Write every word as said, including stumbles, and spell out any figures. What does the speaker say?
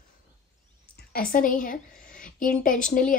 ऐसा नहीं है कि इंटेंशनली।